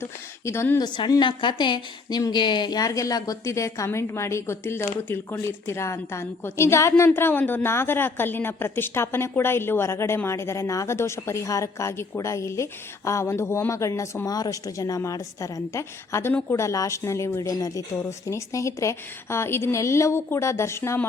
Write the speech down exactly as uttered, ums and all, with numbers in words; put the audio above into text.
ಇದೊಂದು ಸಣ್ಣ ಕತೆ ನಿಮಗೆ ಯಾರಿಗೆಲ್ಲ ಗೊತ್ತಿದೆ ಕಮೆಂಟ್ ಮಾಡಿ, ಗೊತ್ತಿಲ್ಲದವರು ತಿಳ್ಕೊಂಡಿರ್ತೀರಾ ಅಂತ ಅನ್ಕೋತೀನಿ. ಇದಾದ ನಂತರ ಒಂದು ನಾಗರ ಕಲ್ಲಿನ ಪ್ರತಿಷ್ಠಾಪನೆ ಕೂಡ ಇಲ್ಲಿ ಹೊರಗಡೆ ಮಾಡಿದ್ದಾರೆ. ನಾಗದೋಷ ಪರಿಹಾರಕ್ಕಾಗಿ ಕೂಡ ಇಲ್ಲಿ ಒಂದು ಹೋಮಗಳನ್ನ ಸುಮಾರಷ್ಟು ಜನ ಮಾಡಿಸ್ತಾರಂತೆ. ಅದನ್ನು ಕೂಡ ಲಾಸ್ಟ್ನಲ್ಲಿ ವಿಡಿಯೋನಲ್ಲಿ ತೋರಿಸ್ತೀನಿ ಸ್ನೇಹಿತರೆ. ಇದನ್ನೆಲ್ಲವೂ ಕೂಡ ದರ್ಶನ.